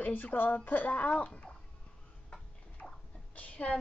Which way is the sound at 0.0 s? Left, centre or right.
Left.